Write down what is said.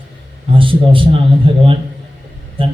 ആശുതോഷനാണ് ഭഗവാൻ.